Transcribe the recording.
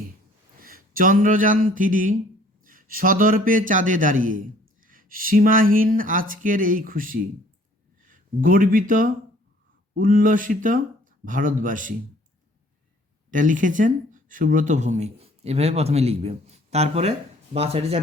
চন্দ্রযান 3 সদর্পে চাঁদে দাঁড়িয়ে, সীমাহীন আজকের এই খুশি, গর্বিত উল্লসিত ভারতবাসী। এটা লিখেছেন সুব্রত ভৌমিক। এভাবে প্রথমে লিখবে, তারপরে বাঁ সাইডে।